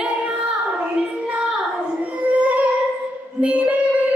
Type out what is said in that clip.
நினைவில்.